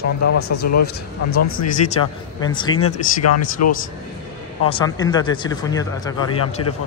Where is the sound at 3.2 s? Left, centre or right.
Left.